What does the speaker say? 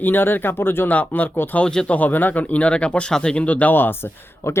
ইনারের কাপড়ের জন্য আপনার কোথাও যেতে হবে না, কারণ ইনারের কাপড় সাথে কিন্তু দেওয়া আছে। ওকে।